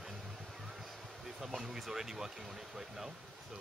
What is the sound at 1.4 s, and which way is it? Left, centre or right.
Speech, centre.